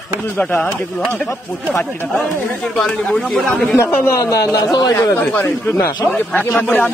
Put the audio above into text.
বেটা যেগুলো সব পাচ্ছি না। না না না না, সবাই করেছে না।